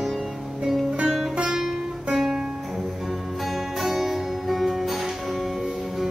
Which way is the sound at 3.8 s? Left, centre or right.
Centre.